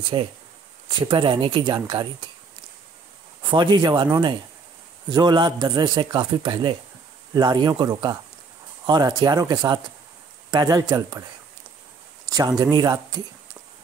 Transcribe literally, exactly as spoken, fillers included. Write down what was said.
पीछे छिपे रहने की जानकारी थी। फौजी जवानों ने जोलात दर्रे से काफ़ी पहले लारियों को रोका और हथियारों के साथ पैदल चल पड़े। चांदनी रात थी।